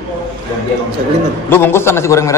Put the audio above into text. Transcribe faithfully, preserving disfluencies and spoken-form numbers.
Jack Clinton. Lu bungkus nasi goreng merah.